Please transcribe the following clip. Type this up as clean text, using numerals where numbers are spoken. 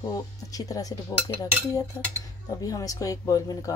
को अच्छी तरह से डुबो के रख दिया था, तो अभी हम इसको एक बाउल में निकाल।